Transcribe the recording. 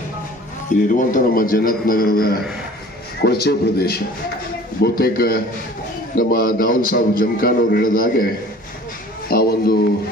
ಇಲ್ಲಿರುವಂಥ ನಮ್ಮ ಜನ್ನತ್ ನಗರದ ಕೊಳಚೆ ಪ್ರದೇಶ ಬಹುತೇಕ ನಮ್ಮ ದಾವಲ್ ಸಾಬ್ ಜಮಖಾನ್ ಅವರು ಹೇಳಿದಾಗೆ ಆ ಒಂದು.